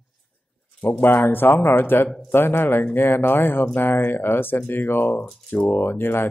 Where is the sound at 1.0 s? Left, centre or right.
Left.